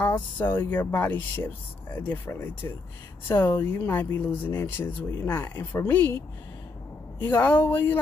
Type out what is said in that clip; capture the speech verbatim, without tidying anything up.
Also, your body shifts differently too. So you might be losing inches where you're not. And for me, you go, oh, well, you